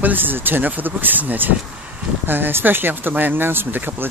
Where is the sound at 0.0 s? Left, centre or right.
Right.